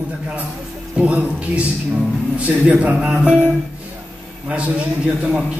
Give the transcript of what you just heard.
Daquela porra louquice que não servia pra nada, né? Mas hoje em dia estamos aqui.